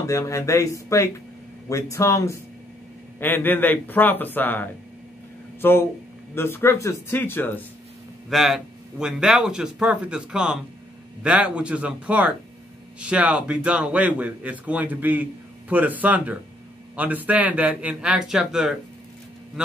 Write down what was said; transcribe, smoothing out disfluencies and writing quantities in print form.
Them, and they spake with tongues, and then they prophesied. So the scriptures teach us that when that which is perfect is come, that which is in part shall be done away with. It's going to be put asunder. Understand that in Acts chapter